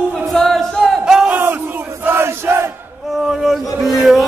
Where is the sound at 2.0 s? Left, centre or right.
Right.